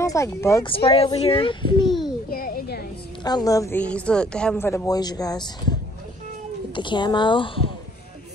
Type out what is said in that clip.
Smells like bug spray over here. Me. Yeah, it does. I love these. Look, they have them for the boys, you guys. With the camo.